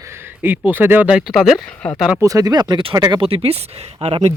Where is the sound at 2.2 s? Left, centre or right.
Right.